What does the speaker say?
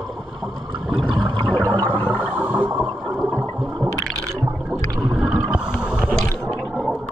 (no speech)